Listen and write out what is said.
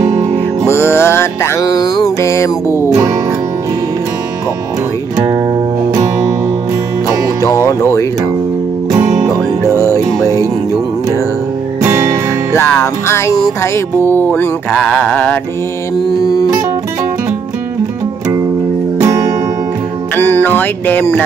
Mưa trắng đêm buồn hiu cõi lòng, thấu cho nỗi lòng trọn đời mình nhung nhớ, làm anh thấy buồn cả đêm. Anh nói đêm.